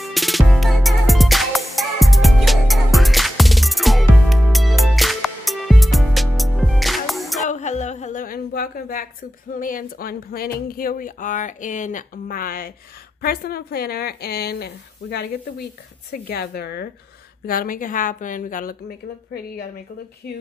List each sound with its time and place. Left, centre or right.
0.0 s music: centre
7.4 s a sound: left
9.6 s speech: left